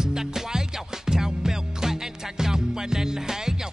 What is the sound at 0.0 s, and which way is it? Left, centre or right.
Music, centre.